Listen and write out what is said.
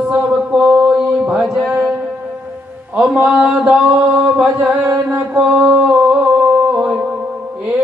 सब कोई भजे और माधव भजे न कोई।